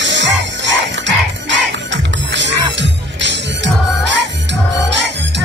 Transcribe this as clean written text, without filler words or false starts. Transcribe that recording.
(no speech)